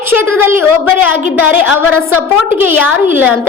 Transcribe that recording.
ಕ್ಷೇತ್ರದಲ್ಲಿ ಒಬ್ಬರೇ ಆಗಿದ್ದಾರೆ, ಅವರ ಸಪೋರ್ಟ್ಗೆ ಯಾರು ಇಲ್ಲ ಅಂತ.